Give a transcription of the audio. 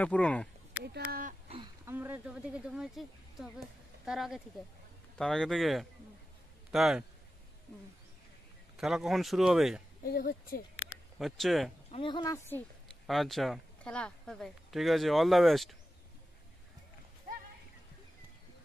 পুরনো? এটা আমরা যবে থেকে জমেছি তবে তার আগে থেকে। তার আগে থেকে? তাই? খেলা কখন শুরু হবে? এই যে হচ্ছে। হচ্ছে? আমি এখন আসছি। আচ্ছা, খেলা হবে। ঠিক আছে, all the best.